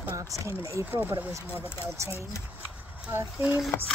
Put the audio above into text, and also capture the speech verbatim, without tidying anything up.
Box came in April, but it was more of a Beltane uh, theme.